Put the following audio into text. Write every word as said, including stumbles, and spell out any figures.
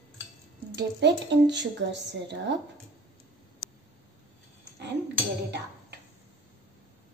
Dip it in sugar syrup and get it out.